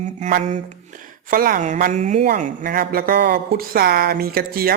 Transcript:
มัน ฝรั่งมันม่วงนะครับ แล้วก็พุทรามีกระเจี๊ยบ